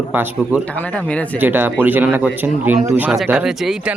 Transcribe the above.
পাশপুকুর, টানাটা মেরেছে, যেটা পরিচালনা করছেন রিন্টু সর্দার। এই।